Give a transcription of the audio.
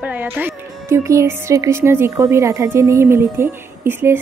पर आया था, क्योंकि श्री कृष्ण जी को भी राधा जी नहीं मिली थी, इसलिए।